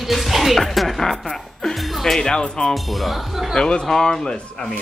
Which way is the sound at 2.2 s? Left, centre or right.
Left.